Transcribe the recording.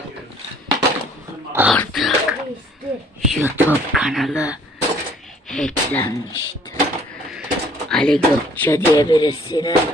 Artık YouTube kanalı hacklenmiştir. Ali Gökçe diye birisinin.